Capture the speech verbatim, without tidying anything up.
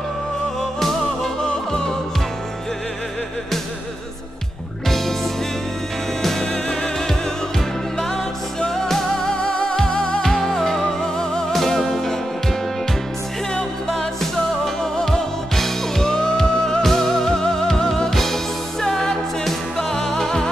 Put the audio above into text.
Oh, yes. Till my soul, till my soul was satisfied.